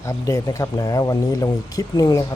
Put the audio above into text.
อัปเดตนะครับนะวันนี้ลงอีกคลิปหนึ่งนะครับ